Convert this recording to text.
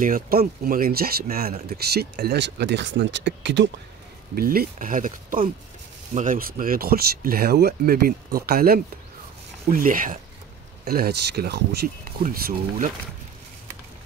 لينا الطعم وما غينجحش معانا. داكشي علاش غادي خصنا نتاكدوا باللي هذاك الطعم ما غيدخلش الهواء ما بين القلم واللحاء. على هذا الشكل اخوتي بكل سهولة.